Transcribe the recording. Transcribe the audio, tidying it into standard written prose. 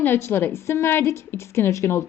açılara isim verdik. İkizkenar üçgen oldukları.